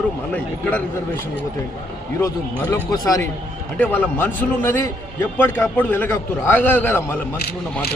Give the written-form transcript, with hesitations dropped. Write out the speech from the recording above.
మళ్ళీ ఎక్కడ రిజర్వేషన్లు పోతాయి? ఈరోజు మరొక్కసారి అంటే వాళ్ళ మనసులు ఉన్నది ఎప్పటికప్పుడు వెలగక్కుతారు. ఆగా కదా మళ్ళీ మనసులు ఉన్న మాట.